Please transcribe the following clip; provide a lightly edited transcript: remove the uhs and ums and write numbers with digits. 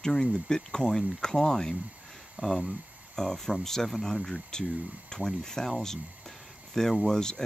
During the Bitcoin climb from 700 to 20,000, there was